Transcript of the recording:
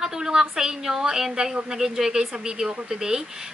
Nakatulong ako sa inyo and I hope nag-enjoy kayo sa video ko today.